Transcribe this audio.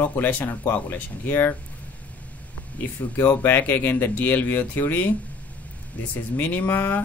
Flocculation and coagulation. Here, if you go back again the DLVO theory, this is minima,